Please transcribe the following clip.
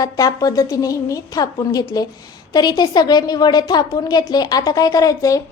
त्या पद्धतीनेही मी थापून घेतले. तर इथे सगळे मी वडे थापून घेतले. आता काय करायचंय?